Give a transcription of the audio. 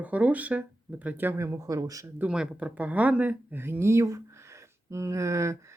Хороше, ми притягуємо хороше. Думаємо про погане, гнів.